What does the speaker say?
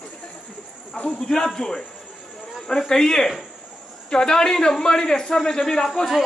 આખું ગુજરાત જોવે અને કહીએ કે અદાણી ને અંબાણી ને એસ્સરને જમીન આપો છો.